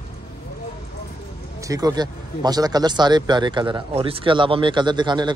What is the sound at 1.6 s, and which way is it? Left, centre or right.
Speech, centre.